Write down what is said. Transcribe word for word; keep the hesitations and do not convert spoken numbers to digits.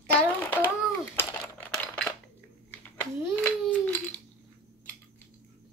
Todo. Mm.